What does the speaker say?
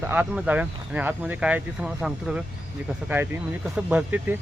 तर आतमध्ये जाऊया आणि आतमध्ये काय आहे ते तुम्हाला सांगतो सगळं, म्हणजे कसं काय ते, म्हणजे कसं भरते ते.